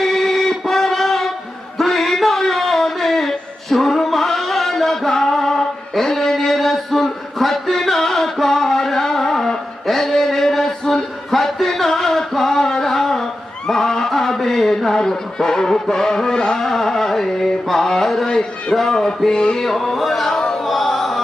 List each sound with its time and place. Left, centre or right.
0.0 s a sound: centre
11.3 s music: centre
13.7 s a sound: centre
18.3 s speech: centre
19.6 s music: centre
20.3 s carnatic music: centre
20.7 s music: centre